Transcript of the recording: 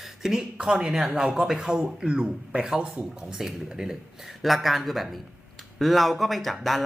ทีนี้ข้อนี้เนี่ยเราก็ไปเข้า loop ไปเข้าสูตรของเศษเหลือได้เลย หลักการคือแบบนี้ เราก็ไปจับด้าน